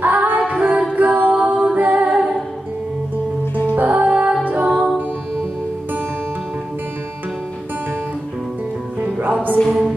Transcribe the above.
I could go there, but I don't. Robson.